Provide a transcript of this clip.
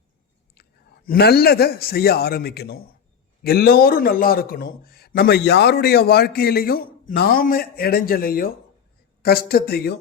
நல்லதை செய்ய ஆரம்பிக்கணும். எல்லோரும் நல்லா இருக்கணும். நம்ம யாருடைய வாழ்க்கையிலையும் நாம் இடைஞ்சலையோ கஷ்டத்தையோ.